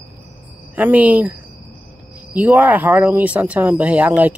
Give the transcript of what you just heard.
I mean, you are hard on me sometimes, but hey, I like